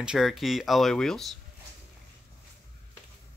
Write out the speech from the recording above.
Cherokee alloy wheels.